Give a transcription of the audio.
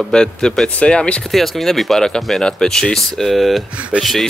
Bet pēc sejām izskatījās, ka viņi nebija pārāk apmierināti pēc šīs.